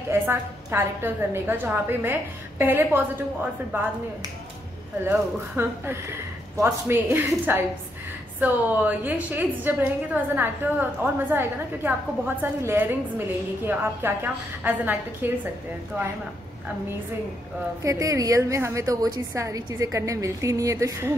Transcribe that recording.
ऐसा कैरेक्टर करने का जहाँ पे मैं पहले पॉजिटिव और फिर बाद में hello watch me types. सो ये शेड्स जब रहेंगे तो as an actor और मजा आएगा ना, क्योंकि आपको बहुत सारी लेयरिंग्स मिलेंगी कि आप क्या क्या as an actor खेल सकते हैं। तो I am amazing. कहते हैं रियल में हमें तो वो चीज़ सारी चीज़ें करने मिलती नहीं है, तो शो।